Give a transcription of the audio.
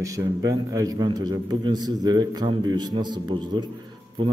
Ben Ercüment Hoca. Bugün sizlere kan büyüsü nasıl bozulur? Buna